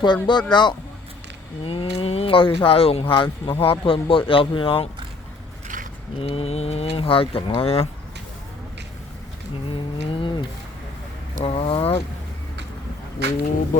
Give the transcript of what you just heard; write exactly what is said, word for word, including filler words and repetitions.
เพิ่นเบิดแล้ว อืมเราสิชายลงทานมาฮอดเพิ่นเบิดแล้วพี่น้อง อืมทายจังเลยนะ อืม ครับ โอ้เบิ